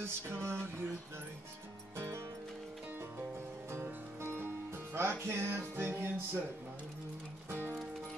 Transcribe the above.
Come out here at night. If I can't think inside my room.